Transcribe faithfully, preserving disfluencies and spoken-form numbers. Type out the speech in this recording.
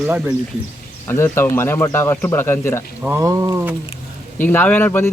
ಎಲ್ಲ ಬೆಳಿತೀವಿ. ಅಂದರೆ ತಾವು ಮನೆ ಮಟ್ಟ ಆಗೋಷ್ಟು ಬೆಳ್ಕೊಂತೀರ. ಹಾಂ. ಈಗ ನಾವೇನಾದ್ರು ಬಂದಿದ್ದೀವಿ.